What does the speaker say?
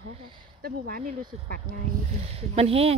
แต่เมื่อวานนี่รู้สึกปัดง่ายนิดนึงใช่ไหม มันแห้ง